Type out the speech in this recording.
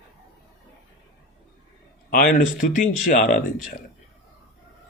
ఆయనను స్తుతించి ఆరాధించాలి.